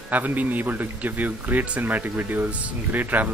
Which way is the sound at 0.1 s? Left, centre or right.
Right.